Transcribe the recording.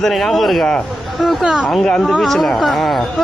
ஞாபகம் இருக்கா? அங்கே அந்த பீச்சில். ஆ.